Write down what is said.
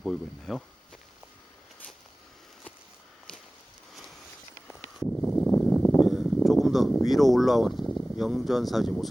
보이고 있네요. 예, 조금 더 위로 올라온 영전사지 모습.